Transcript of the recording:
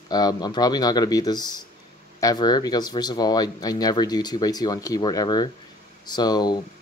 I'm probably not going to beat this ever because, first of all, I never do 2x2 on keyboard ever. So.